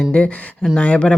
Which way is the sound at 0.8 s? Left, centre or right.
Left.